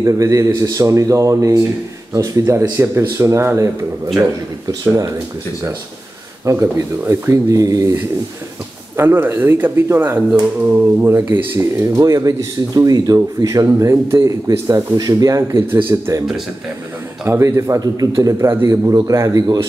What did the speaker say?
Per vedere se sono idonei a ospitare sia personale, certo, logico, il personale in questo caso. Ho capito. E quindi, allora, ricapitolando, Monachesi, voi avete istituito ufficialmente questa Croce Bianca il 3 settembre. 3 settembre. Avete fatto tutte le pratiche burocratiche.